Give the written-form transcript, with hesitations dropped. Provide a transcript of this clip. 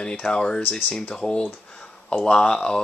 Mini towers. They seem to hold a lot